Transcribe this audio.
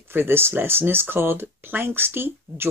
For this lesson is called Planxty,